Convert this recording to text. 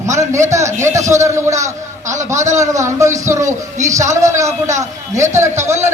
మన నేత సోదరులు కూడా వాళ్ళ బాధలను అనుభవిస్తున్నారు. ఈ శాలువాలు కాకుండా నేతల టవర్లను.